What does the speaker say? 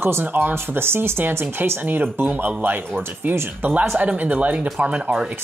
And arms for the C-stands in case I need to boom a light or diffusion. The last item in the lighting department are